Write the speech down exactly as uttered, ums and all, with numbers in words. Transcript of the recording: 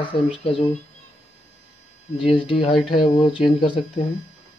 से हम इसका जो G H D height है वो चेंज कर सकते हैं।